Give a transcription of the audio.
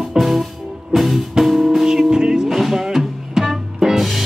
She pays no mind.